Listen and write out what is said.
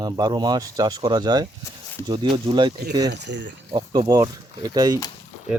12 মাস চাষ করা যায়, যদিও জুলাই থেকে অক্টোবর এটাই এর।